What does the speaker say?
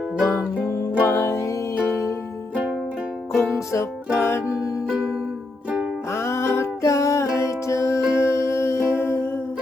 หวังไว้ คงสักวัน อาจได้เจอ